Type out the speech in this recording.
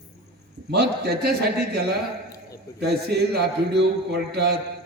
मग त्याच्यासाठी त्याला तहसील, आफिडिओ, कोर्टात.